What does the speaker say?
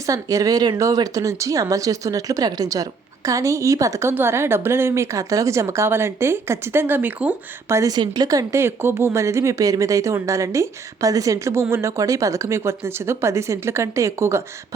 కిసాన్ 22వ విడత నుంచి అమలు చేస్తున్నట్లు ప్రకటించారు. కానీ ఈ పథకం ద్వారా డబ్బులు అనేవి మీ ఖాతాలోకి జమ కావాలంటే ఖచ్చితంగా మీకు 10 సెంట్ల కంటే ఎక్కువ భూమి అనేది మీ పేరు మీద అయితే ఉండాలండి. 10 సెంట్లు భూమి ఉన్నా కూడా ఈ పథకం మీకు వర్తించదు. 10 సెంట్ల కంటే ఎక్కువగా.